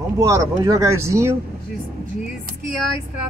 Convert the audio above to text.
Vambora, vamos devagarzinho. Diz que a estrada